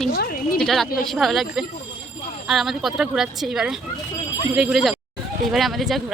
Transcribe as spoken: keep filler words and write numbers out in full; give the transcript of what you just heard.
যেটা রাতে বেশি ভালো লাগবে। আর আমাদের কতটা ঘোরাচ্ছে এইবারে, ঘুরে ঘুরে যাবো। এইবারে আমাদের যা ঘোরা।